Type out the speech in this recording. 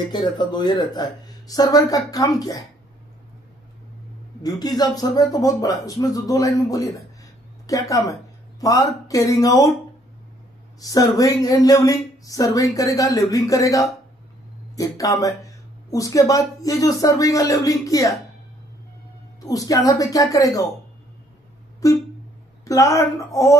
एक ही रहता, दो ये रहता है। सर्वेयर का काम क्या है? Duties of surveyor तो बहुत बड़ा है, उसमें तो दो लाइन में बोलिए ना क्या काम है। For carrying out surveying and levelling, surveying करेगा, लेवलिंग करेगा, एक काम है। उसके बाद ये जो सर्वेइंग और लेवलिंग किया तो उसके आधार पे क्या करेगा वो? प्लान और।